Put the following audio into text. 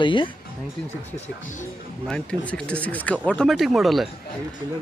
ये 1966 का automatic model है।